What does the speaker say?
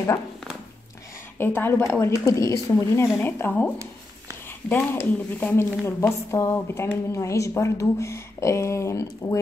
ده. تعالوا بقى اوريكم دقيق السيمولينا يا بنات اهو. ده اللي بيتعمل منه الباستا وبيتعمل منه عيش برضو.